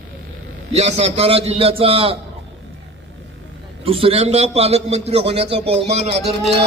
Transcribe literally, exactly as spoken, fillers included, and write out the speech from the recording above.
या सातारा जिल्ह्याचा दुसऱ्यांदा पालकमंत्री होण्याचा बहुमान आदरणीय.